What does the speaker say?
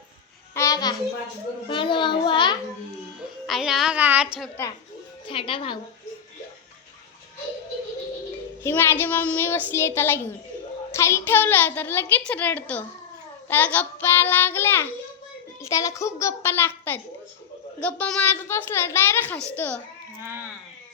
हा का माझा भाऊ हा आणि हा का हा छोटा छोटा भाऊ. ही माझी मम्मी बसली आहे त्याला घेऊन. खाली ठेवलं तर लगेच रडतो. त्याला गप्पा लागल्या, त्याला खूप गप्पा लागतात. गप्पा मारत असला डायरेक्ट हसतो. हा.